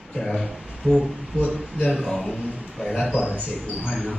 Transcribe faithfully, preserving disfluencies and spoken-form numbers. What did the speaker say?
จะพูดพูดเรื่องของไวรัสปอดอักเสบอู่ฮั่นเนาะ。